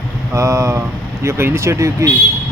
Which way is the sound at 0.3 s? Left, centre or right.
Right.